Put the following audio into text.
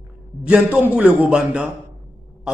Bientôt mbula ekobanda.